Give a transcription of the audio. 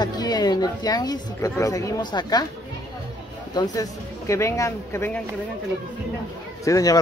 Aquí en el tianguis y que pues seguimos acá. Entonces, que vengan, que vengan, que vengan, que nos visiten. Sí, doña.